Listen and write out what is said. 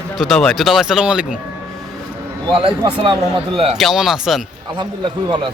তোতা ভাই, তোতা ভাই, আসসালামু আলাইকুম। ওয়ালাইকুম আসসালাম রহমতুল্লাহ। কেমন আছেন? আলহামদুলিল্লাহ, খুবই ভালো।